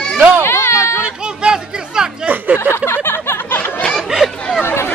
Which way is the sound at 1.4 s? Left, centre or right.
Right.